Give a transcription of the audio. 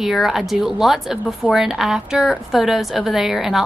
Here I do lots of before and after photos over there, and I